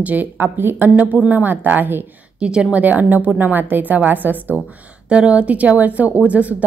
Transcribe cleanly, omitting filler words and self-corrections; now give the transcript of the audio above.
म्हणजे आपली अन्नपूर्णा माता आहे. किचनमध्ये अन्नपूर्णा मातेचा वास असतो, तर तिच्यावरचं ओझंसुद्धा.